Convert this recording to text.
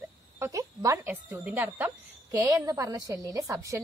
Okay, 1s2. ഇതിന്റെ അർത്ഥം K എന്ന് പറഞ്ഞ ഷെല്ലിലെ സബ് ഷെൽ.